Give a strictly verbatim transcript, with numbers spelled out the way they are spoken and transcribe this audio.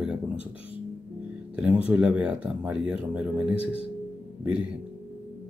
Ruega por nosotros. Tenemos hoy la Beata María Romero Meneses, Virgen.